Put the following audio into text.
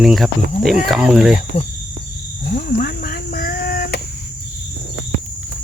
หนึ่งครับ เต็มกำมือเลย โอ้มันมันมัน